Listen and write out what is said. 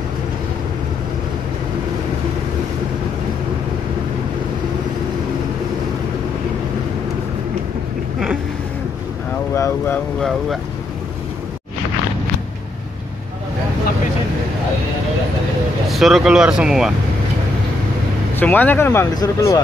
Au, au, au, au. Suruh keluar semua. Semuanya kan, Bang, disuruh keluar.